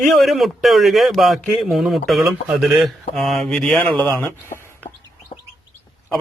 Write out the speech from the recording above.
ഈ ഒരു മുട്ട ഒഴികെ ബാക്കി 3 മുട്ടകളും അതിൽ വിരിയാനുള്ളതാണ്.